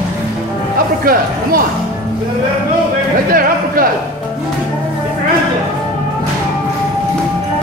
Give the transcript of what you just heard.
Uppercut, come on. Right there, uppercut. Keep your hands up.